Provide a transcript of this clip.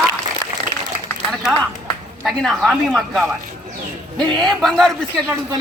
కనుక తగిన హామీ మాకు కావాలి. మేమేం బంగారు బిస్కెట్లు అడుగుతలేము.